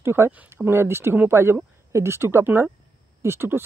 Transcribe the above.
হয়, আপুনি ডিষ্ট্ৰিক্টসমূহ পাই যাব। এই ডিষ্ট্ৰিক্টটো আপোনাৰ ডিষ্ট্ৰিক্টটো।